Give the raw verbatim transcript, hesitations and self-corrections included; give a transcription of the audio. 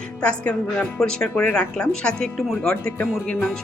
তো আজকে পরিষ্কার করে রাখলাম, সাথে একটু মুরগি, অর্ধেকটা মুরগির মাংস।